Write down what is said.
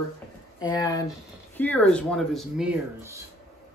And here is one of his mirrors.